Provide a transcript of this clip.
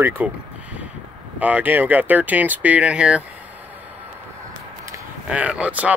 Pretty cool. Again, we've got 13 speed in here. And let's hop